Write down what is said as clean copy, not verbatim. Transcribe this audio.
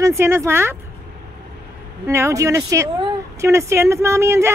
On Santa's lap? No. Do you want to stand? Do you want to stand with Mommy and Dad?